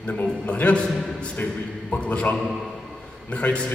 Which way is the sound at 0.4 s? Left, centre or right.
Left.